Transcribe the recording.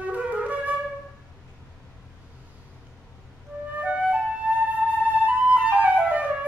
(no speech)